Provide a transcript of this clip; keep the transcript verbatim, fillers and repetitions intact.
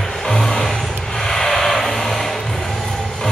(no speech)